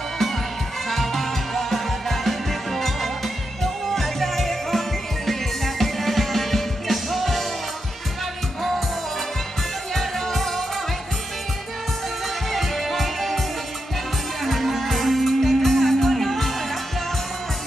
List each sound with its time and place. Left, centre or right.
0.8 s music: centre
9.9 s music: centre
12.4 s music: centre
14.4 s music: centre